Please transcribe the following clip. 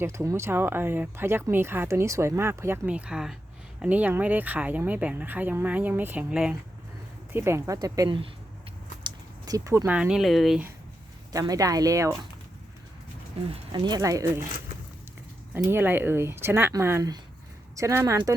จากถุงเมื่อเช้าพยัคฆ์เมคาตัวนี้สวยมากพยัคฆ์เมคา อันนี้ยังไม่ได้ขายยังไม่แบ่งนะคะ ยังไม้ยังไม่แข็งแรง ที่แบ่งก็จะเป็น ที่พูดมานี่เลย จำไม่ได้แล้ว อันนี้อะไรเอ่ย อันนี้อะไรเอ่ย ชนะมาร ชนะมารต้น